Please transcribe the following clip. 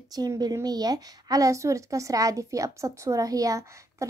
60% على صورة كسر عادي في أبسط صورة هي.